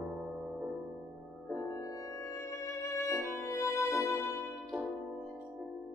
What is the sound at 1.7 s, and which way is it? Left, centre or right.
Music, left.